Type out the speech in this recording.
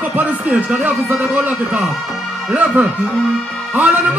Up on the stage, because the officer they go lock it off. Level. All of the